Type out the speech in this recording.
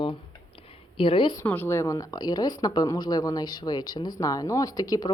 Ірис, можливо, найшвидше, не знаю. Ну, ось такі.